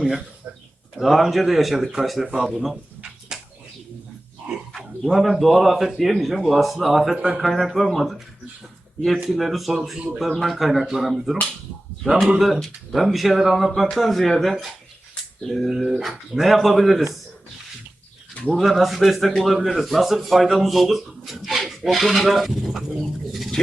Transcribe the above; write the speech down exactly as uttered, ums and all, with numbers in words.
Daha önce de yaşadık kaç defa bunu. Buna ben doğal afet diyemeyeceğim. Bu aslında afetten kaynaklanmadı. Yetkililerin sorumsuzluklarından kaynaklanan bir durum. Ben burada ben bir şeyler anlatmaktan ziyade e, ne yapabiliriz? Burada nasıl destek olabiliriz? Nasıl bir faydamız olur? O konuda.